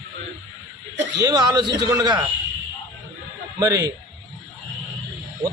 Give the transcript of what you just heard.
ఏమి ఆలోచించకుండా మరి.